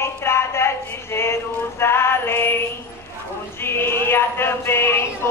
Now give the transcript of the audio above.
Entrada de Jerusalém, um dia também.